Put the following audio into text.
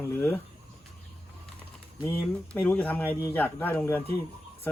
หรือ มีไม่รู้จะทำไงดีอยากได้โรงเรือนที่